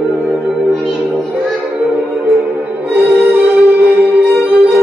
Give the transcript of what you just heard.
Come on, Angelina.